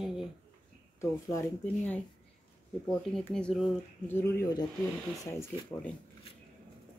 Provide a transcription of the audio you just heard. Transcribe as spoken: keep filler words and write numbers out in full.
ये तो फ्लावरिंग पे नहीं आए। रिपोर्टिंग इतनी ज़रूर ज़रूरी हो जाती है उनकी साइज़ के अकॉर्डिंग।